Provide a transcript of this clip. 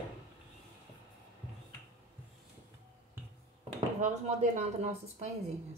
E vamos modelando nossos pãezinhos.